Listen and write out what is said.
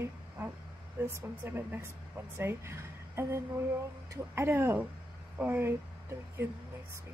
Not this Wednesday, but next Wednesday. And then we're going to Idaho for the weekend next week.